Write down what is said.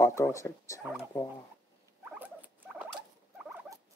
多食青瓜。